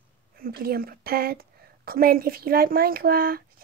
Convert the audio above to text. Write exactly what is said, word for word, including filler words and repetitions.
I'm pretty unprepared. Comment if you like Minecraft.